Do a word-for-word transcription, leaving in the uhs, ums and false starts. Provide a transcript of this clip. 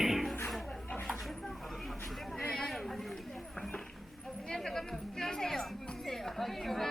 네.